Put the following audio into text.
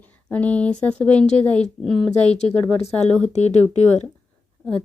आणि सासूबाईंची जायची गडबड चालू होती ड्युटीवर.